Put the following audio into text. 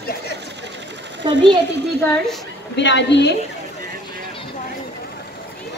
सभी अतिथिगण विराजिए।